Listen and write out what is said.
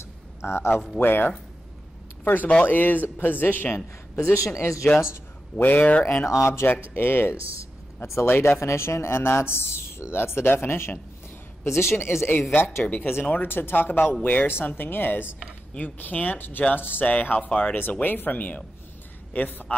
Of where. First of all is position. Position is just where an object is. That's the lay definition, and that's the definition. Position is a vector because in order to talk about where something is, you can't just say how far it is away from you. If